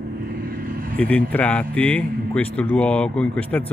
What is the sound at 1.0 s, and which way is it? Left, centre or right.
Speech, centre.